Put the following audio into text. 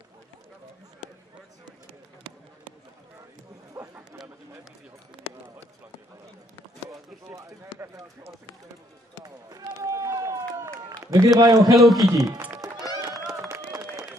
Wygrywają Hello Kitty.